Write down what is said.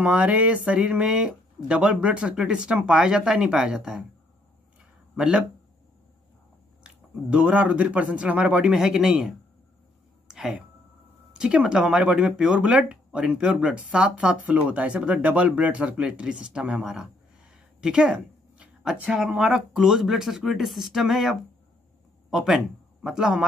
हमारे शरीर में double blood circulatory system पाया जाता है, नहीं पाया जाता है? मतलब दोहरा रुधिर परिसंचरण हमारे बॉडी में है कि नहीं है? है, ठीक है। मतलब हमारे बॉडी में प्योर ब्लड और इम्प्योर ब्लड साथ साथ फ्लो होता है, इसे मतलब double blood circulatory system है हमारा, ठीक है। अच्छा, हमारा close blood circulatory system है या ओपन? मतलब हमारा।